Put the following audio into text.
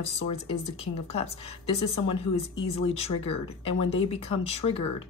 Swords is the King of Cups. This is someone who is easily triggered. And when they become triggered,